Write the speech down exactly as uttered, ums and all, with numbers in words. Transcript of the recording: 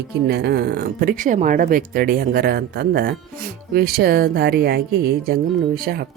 ಈಕಿನ ಪರೀಕ್ಷೆ ಮಾಡಬೇಕು ತಡಿ ಹಂಗಾರ ಅಂತಂದು ವೇಷಧಾರಿಯಾಗಿ ಜಂಗಮನ ವೇಷ ಹಾಕಿ.